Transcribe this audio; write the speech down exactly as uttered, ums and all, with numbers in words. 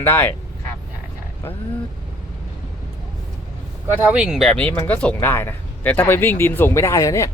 ได้ ครับใช่ใช่ ป๊าด ก็ถ้าวิ่งแบบนี้มันก็ส่งได้นะ แต่ถ้าไปวิ่งดินส่งไม่ได้เลยเนี่ย